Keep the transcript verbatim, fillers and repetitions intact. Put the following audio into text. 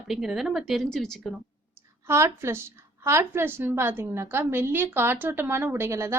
அப்படிங்கிறத நம்ம தெரிஞ்சு வச்சுக்கணும். Hot flush. Hot ஃப்ளஷ்ன்னு பார்த்தீங்கன்னாக்கா மெல்லிய காற்றோட்டமான உடைகளை தான்.